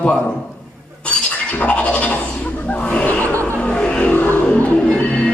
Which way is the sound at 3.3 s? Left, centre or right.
Right.